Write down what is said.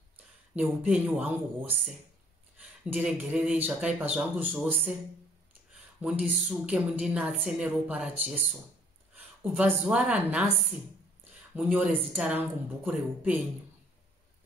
Neupenyu hwangu hwose. Ndiregererei zvakaipa zvangu zvose. Mundisuke, mundinatse neropa raJesu. Kubva zuva ranhasi munyore zita rangu mubhuku reupenyu.